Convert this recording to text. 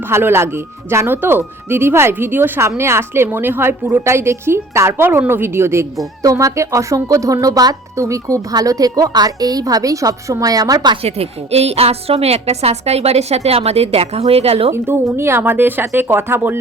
ভালো লাগে জানো তো দিদিভাই, ভিডিও সামনে আসলে মনে হয় পুরোটাই দেখি, তারপর অন্য ভিডিও দেখব। তোমাকে অসংখ্য ধন্যবাদ, তুমি খুব ভালো থেকো আর এইভাবেই সব সময় আমার পাশে থেকো। এই আশ্রমে একটা সাবস্ক্রাইবারের সাথে আমাদের দেখা হয়ে গেল, কিন্তু উনি আমাদের সাথে কথা বললেন।